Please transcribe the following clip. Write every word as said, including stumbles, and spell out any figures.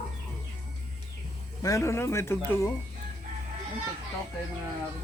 Meron na, may tugtog oh. Yung TikTok kay mga.